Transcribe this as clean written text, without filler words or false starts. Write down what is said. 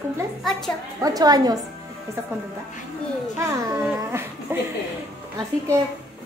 ¿Cumples? 8. 8 años. ¿Estás contenta? Sí. Ah. Así que.